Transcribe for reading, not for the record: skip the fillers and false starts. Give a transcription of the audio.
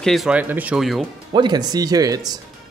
Case, right, let me show you. What you can see here is